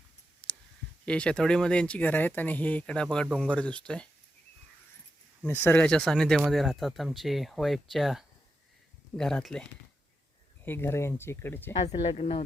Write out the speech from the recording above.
हे शेतवडीमध्ये यांची घरं आहेत आणि हे इकडं बघा डोंगर दिसतोय. निसर्गाच्या सानिध्यामध्ये राहतात आमचे वाईफच्या घरातले. हे घर यांची इकडचे. आज लग्न.